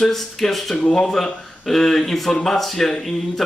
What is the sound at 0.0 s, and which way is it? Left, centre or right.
Speech, centre.